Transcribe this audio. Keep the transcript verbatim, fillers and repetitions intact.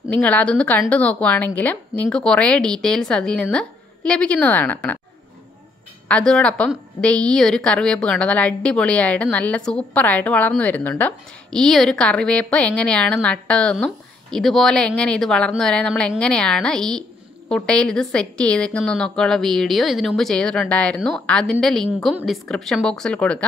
നിങ്ങളതൊന്ന് കണ്ടു നോക്കുവാണെങ്കിൽ നിങ്ങൾക്ക് കുറേ ഡീറ്റെയിൽസ് അതിൽ നിന്ന് ലഭിക്കുന്നതാണ്. അതോടൊപ്പം ദേ ഈ ഒരു കറിവേപ്പ് കണ്ടോ, നല്ല അടിപൊളിയായിട്ട് നല്ല സൂപ്പറായിട്ട് വളർന്നു വരുന്നുണ്ട്. ഈ ഒരു കറിവേപ്പ് എങ്ങനെയാണ് നട്ടതെന്നും ഇതുപോലെ എങ്ങനെ ഇത് വളർന്നു വരാൻ നമ്മൾ എങ്ങനെയാണ് ഈ കുട്ടയിൽ ഇത് സെറ്റ് ചെയ്തേക്കുന്നതെന്നൊക്കെയുള്ള വീഡിയോ ഇതിനു മുമ്പ് ചെയ്തിട്ടുണ്ടായിരുന്നു. അതിന്റെ ലിങ്കും ഡിസ്ക്രിപ്ഷൻ ബോക്സിൽ കൊടുക്കാം.